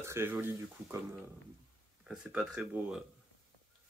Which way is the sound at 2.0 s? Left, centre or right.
Centre.